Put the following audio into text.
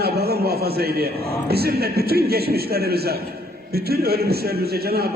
Allah muhafaza eyleye. Bizim de bütün geçmişlerimize, bütün ölmüşlerimize Cenab-ı